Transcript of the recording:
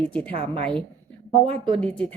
Digitime ไหม เพราะว่าตัว Digitime